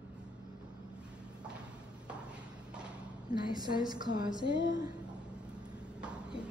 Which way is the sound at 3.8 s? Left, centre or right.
Centre.